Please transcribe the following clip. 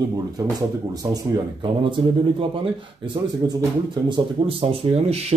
წოდებული თერმოსტატიკული სამსვლიანი გამანაწილებელი კლაპანი, ეს არის ეგრეთ წოდებული თერმოსტატიკული სამსვლიანი.